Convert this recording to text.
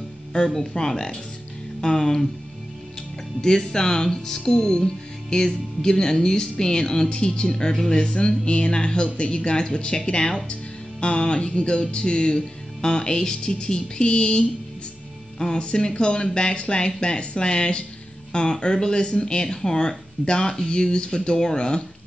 Herbal products. This school is giving a new spin on teaching herbalism, and I hope that you guys will check it out. You can go to HTTP semicolon backslash backslash herbalismatheart.usefedora.